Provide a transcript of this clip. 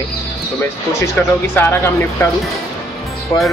तो मैं कोशिश कर रहा हूँ कि सारा काम निपटा दूँ, पर।